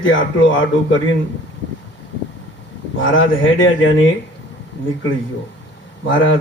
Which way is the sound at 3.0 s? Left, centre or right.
Left.